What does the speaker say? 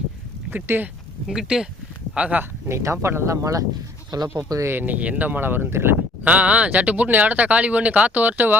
இங்கிட்டு இங்கிட்டு. ஆஹா, இன்னைக்கு தான்ப்பா நல்லா மழை சொல்ல போகுது. இன்னைக்கு எந்த மழை வரும்னு தெரியல. சட்டு புட்டுன்னு இடத்த காலி பண்ணி காற்று வரட்டு வா.